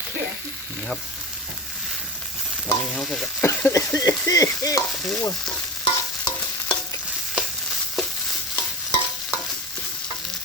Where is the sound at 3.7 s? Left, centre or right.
Left.